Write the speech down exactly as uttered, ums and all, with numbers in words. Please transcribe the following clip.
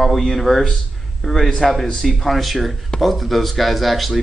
Marvel Universe. Everybody's happy to see Punisher, both of those guys actually.